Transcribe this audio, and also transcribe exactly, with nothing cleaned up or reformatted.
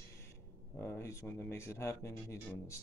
Uh, he's the one that makes it happen. He's the one that